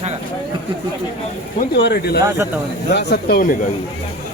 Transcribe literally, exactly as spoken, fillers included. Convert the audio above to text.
कोणती व्हरायटी? दहा सत्तावन्न. दहा सत्तावन्न आहे का ही?